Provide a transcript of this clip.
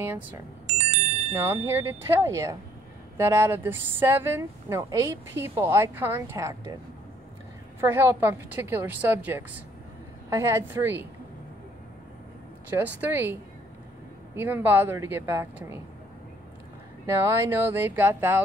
Answer. Now I'm here to tell you that out of the 8 people I contacted for help on particular subjects, I had 3, just 3, even bother to get back to me. Now I know they've got thousands.